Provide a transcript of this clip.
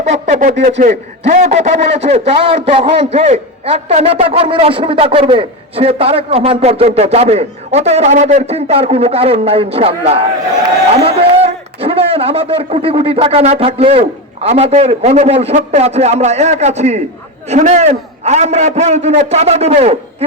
বক্তব্য দিয়েছে, যে কথা বলেছে, যার যখন যে একটা নেতা কর্মীর অসুবিধা করবে সে তারেক রহমান পর্যন্ত যাবে। অতএব আমাদের চিন্তার কোনো কারণ নাই ইনশাআল্লাহ। আমাদের শুনেন, আমাদের কোটি কোটি টাকা না থাকলেও আমাদের মনোবল শক্ত আছে, আমরা এক আছি। শুনেন, আমরা প্রয়োজনে চাঁদা দেব।